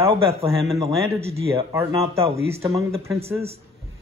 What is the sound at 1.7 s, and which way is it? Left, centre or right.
A man's voice, centre.